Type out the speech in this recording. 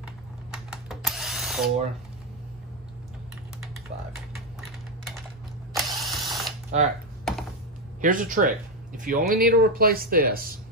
4, 5. All right, here's a trick. If you only need to replace this,